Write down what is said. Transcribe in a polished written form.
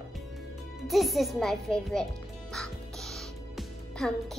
This is my favorite. Pumpkin. Pumpkin.